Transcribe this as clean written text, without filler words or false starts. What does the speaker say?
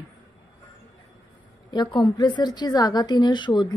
या कॉम्प्रेसरची जागा तिने शोधली.